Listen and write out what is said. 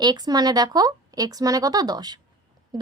X মানে দেখো, x মানে কত? 10।